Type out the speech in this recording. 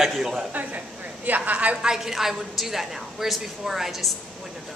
It'll happen. Okay, all right. Yeah, I would do that now, whereas before I just wouldn't have done.